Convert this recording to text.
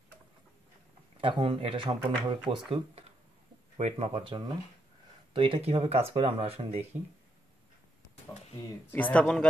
এখন এটা সম্পূর্ণভাবে প্রস্তুত ওয়েট মাপার জন্য। তো এটা কিভাবে কাজ করে আমরা আসুন দেখি। স্থাপন।